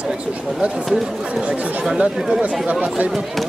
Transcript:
Avec ce cheval-là, tu peux parce qu'il va pas très vite.